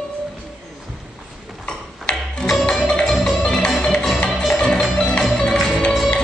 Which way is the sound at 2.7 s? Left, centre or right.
Centre.